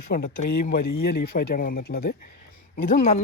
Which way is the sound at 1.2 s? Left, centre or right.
Left.